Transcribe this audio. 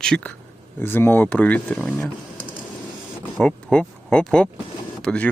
Чик. Зимове провітрювання. Хоп, хоп, хоп, хоп. Подожди.